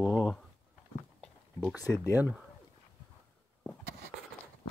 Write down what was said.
Boca cedendo.